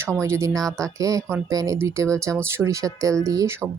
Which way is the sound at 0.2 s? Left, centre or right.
Centre.